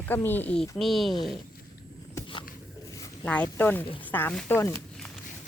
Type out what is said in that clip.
ก็มีอีกนี่ หลายต้นอยู่3ต้น